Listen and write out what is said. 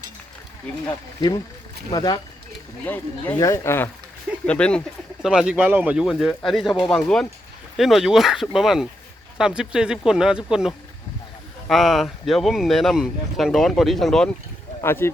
กิมครับ กิมมาจาก ถึงเยอะถึงเยอะ ยังไงจะเป็นสมาชิกบ้านเรามาอยู่กันเยอะ อันนี้เฉพาะบางส่วนเห็นว่าอยู่ ประมาณ30-40คนนะ10คนเนาะ เดี๋ยวผมแนะนำช่างดอนพอดีช่างดอนอาชีพ